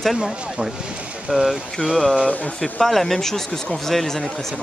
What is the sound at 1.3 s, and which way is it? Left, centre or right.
Speech, right.